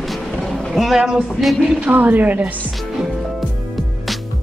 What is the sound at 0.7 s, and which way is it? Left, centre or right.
Speech, centre.